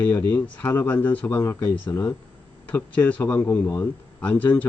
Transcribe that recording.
계열인 산업안전소방학과에서는 특제소방공무원, 안전.